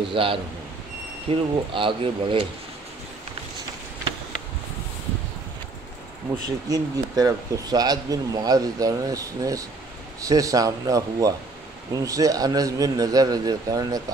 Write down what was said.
बेज़ार हूँ। फिर वो आगे बढ़े मुशरिकीन की तरफ, तो साद बिन मुआज़ से सामना हुआ। उनसे अनस बिन नज़र रज़ी ने कहा।